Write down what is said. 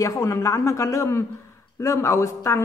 ของนำร้านมันก็เริ่มเอาตั้ง